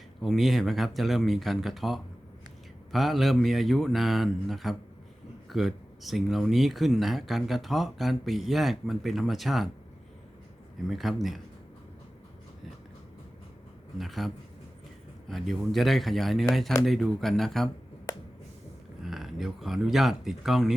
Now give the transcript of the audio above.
องค์นี้เห็นไหมครับจะเริ่มมีการกระเทาะ พระเริ่มมีอายุนานนะครับ เกิดสิ่งเหล่านี้ขึ้นนะฮะการกระเทาะการปีแยกมันเป็นธรรมชาติ เห็นไหมครับเนี่ย นะครับ เดี๋ยวผมจะได้ขยายเนื้อให้ท่านได้ดูกันนะครับ เดี๋ยวขออนุญาตติดกล้องนี้